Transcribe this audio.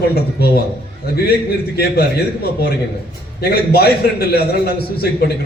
பண்றதுக்கு போவாங்க. அந்த விவேக் நிறுத்தி கேட்பார், எதுக்குமா போறீங்கன்னு. எங்களுக்கு பாய் ஃப்ரெண்ட் இல்லை, அதனால நாங்கள் சூசைட் பண்ணிக்கிறோம்.